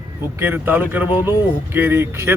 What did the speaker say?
ಹುಕ್ಕೇರಿ ತಾಲೂಕು ಇರ್ಬೋದು, ಹುಕ್ಕೇರಿ ಕ್ಷೇತ್ರ.